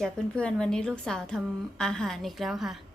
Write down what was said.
จ้ะเพื่อนๆ วันนี้ลูกสาวทำอาหารอีกแล้วค่ะ